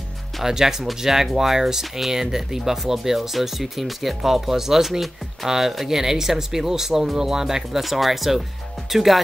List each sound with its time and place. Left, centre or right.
0.4 s speech: centre